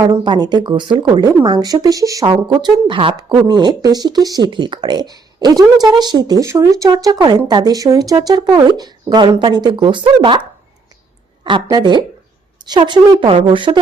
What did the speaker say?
গরম পানিতে গোসল করলে মাংসপেশির সংকোচন ভাব কমিয়ে পেশিকে শিথিল করে। এই জন্য যারা শীতে শরীর চর্চা করেন তাদের শরীর চর্চার পরই গরম পানিতে গোসল বা আপনাদের সবসময় পরামর্শ।